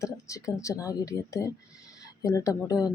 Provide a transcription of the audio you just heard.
Chicken ಚೆನ್ನಾಗಿ ಹಿಡಿಯುತ್ತೆ. ಎಲ್ಲ ಟೊಮೊಟೊ.